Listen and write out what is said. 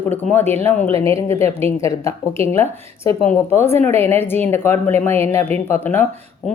கொடுக்குமோ அது எல்லாம் உங்களை நெருங்குது அப்படிங்கிறது தான். ஓகேங்களா? ஸோ இப்போ உங்கள் பர்சனோட எனர்ஜி இந்த கார்டு மூலயமா என்ன அப்படின்னு பார்த்தோன்னா,